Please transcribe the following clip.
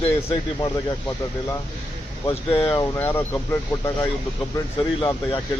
SIT ಮಾಡಿದಾಗ ಯಾಕೆ ಮಾತಾಡಲಿಲ್ಲ? ಫಸ್ಟ್ ಡೇ ಅವನು ಯಾರೋ ಕಂಪ್ಲೇಂಟ್ ಕೊಟ್ಟಾಗ ಈ ಒಂದು ಕಂಪ್ಲೇಂಟ್ ಸರಿ ಇಲ್ಲ ಅಂತ ಯಾಕೆ?